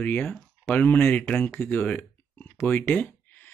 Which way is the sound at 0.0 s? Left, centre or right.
Left.